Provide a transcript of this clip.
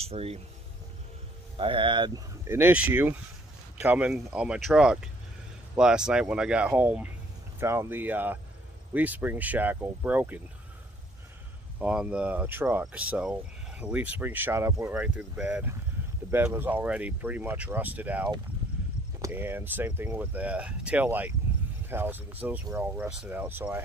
Free. I had an issue coming on my truck last night when I got home. Found the leaf spring shackle broken on the truck. So the leaf spring shot up, went right through the bed. The bed was already pretty much rusted out. And same thing with the tail light housings. Those were all rusted out. So I